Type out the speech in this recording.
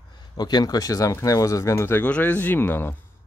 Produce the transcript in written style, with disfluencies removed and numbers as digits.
Okienko się zamknęło ze względu tego, że jest zimno. No.